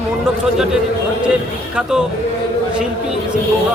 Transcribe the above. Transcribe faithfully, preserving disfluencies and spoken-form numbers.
মণ্ডপ সজ্জাটি হচ্ছে বিখ্যাত শিল্পী শ্রী গৌরাঙ্গ।